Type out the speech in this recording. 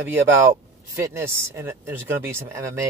To be about fitness, and there's going to be some MMA.